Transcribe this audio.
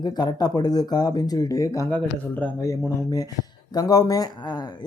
கரெக்டாக படுதுக்கா அப்படின்னு சொல்லிட்டு கங்கா கிட்ட சொல்கிறாங்க யமுனாவுமே. கங்காவுமே.